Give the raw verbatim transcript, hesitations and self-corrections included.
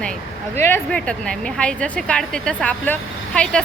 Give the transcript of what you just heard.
नाही, वेळच भेटत नाही. मी हाय जसे काढते तसं आपलं हाय तसं.